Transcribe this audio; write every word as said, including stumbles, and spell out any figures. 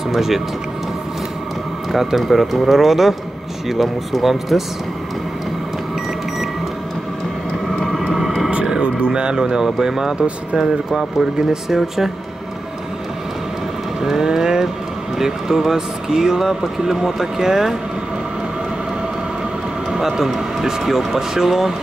Sumažėt. Ką temperatūra rodo? Šyla mūsų vamzdis. Čia jau dūmelio nelabai matosi ten ir kvapo irgi nesijaučia. Taip, lėktuvas kyla pakilimo take. Matom, biškį jau pašilo.